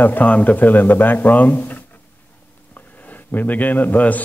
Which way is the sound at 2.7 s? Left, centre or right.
Left.